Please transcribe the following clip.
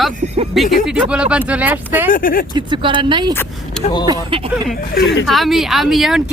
বিকেসিটি পোলাপান চলে আসছে, কিছু করার নাই। আমি এখন।